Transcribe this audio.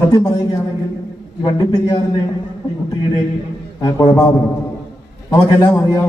സത്യം പറയുകയാണെങ്കിൽ ഈ വണ്ടിപ്പെരിയാറിലെ ഈ കുട്ടിയുടെ കൊലപാതകം നമുക്കെല്ലാം അറിയാവുന്ന.